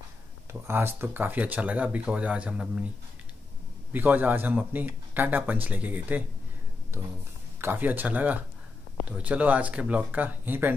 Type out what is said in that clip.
तो आज तो काफ़ी अच्छा लगा because आज हम अपनी टाटा पंच लेके गए थे, तो काफ़ी अच्छा लगा। तो चलो आज के ब्लॉग का यहीं पे।